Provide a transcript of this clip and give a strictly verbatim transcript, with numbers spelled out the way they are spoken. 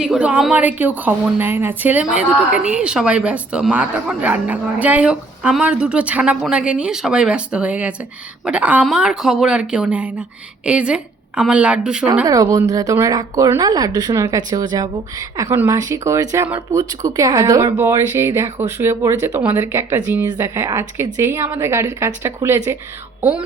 কিন্তু আমারে কেউ খবর নেয় না। ছেলে মেয়ে দুটোকে নিয়েই সবাই ব্যস্ত, মা তখন রান্নাঘর। যাই হোক, আমার দুটো ছানাপোনাকে নিয়ে সবাই ব্যস্ত হয়ে গেছে, বাট আমার খবর আর কেউ নেয় না। এই যে আমার লাড্ডু সোনা। দাঁড়াও বন্ধুরা, তোমরা রাগ করো না, লাড্ডু সোনার কাছেও যাব। এখন মাসি করেছে আমার পুচকুকে আদর। আমার বর এসেই দেখো শুয়ে পড়েছে। তোমাদেরকে একটা জিনিস দেখায়, আজকে যেই আমাদের গাড়ির কাজটা খুলেছে, ওম।